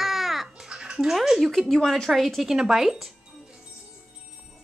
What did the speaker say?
Yeah, you could. You want to try taking a bite?